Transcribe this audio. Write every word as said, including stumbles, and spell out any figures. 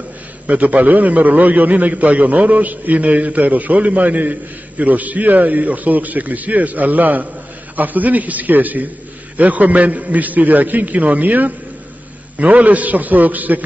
Με το παλαιό ημερολόγιο είναι και το Άγιον Όρος, είναι τα Ιεροσόλυμα, είναι η Ρωσία, οι Ορθόδοξες Εκκλησίες, αλλά αυτό δεν έχει σχέση. Έχουμε μυστηριακή κοινωνία με όλες τις Ορθόδοξες.